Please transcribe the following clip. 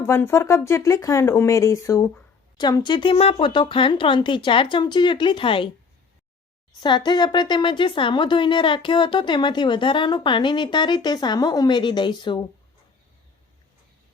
1/4 cup જેટલી ખાંડ ઉમેરીશું. ચમચીથી માપો તો ખાંડ 3થી 4 ચમચી જેટલી થાય. સાથે જ આપણે તેમાં જે સામો ધોઈને રાખ્યો હતો તેમાંથી વધારાનું પાણી નિતારી તે સામો ઉમેરી દઈશું.